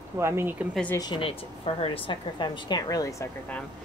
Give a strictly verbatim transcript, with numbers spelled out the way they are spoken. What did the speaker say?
Well, I mean, you can position it for her to suck her thumb. She can't really suck her thumb.